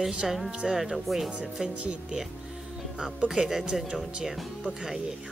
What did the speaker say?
2/3的位置分际点啊，不可以在正中间，不可以。